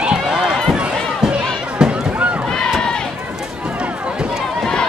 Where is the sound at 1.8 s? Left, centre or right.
Centre.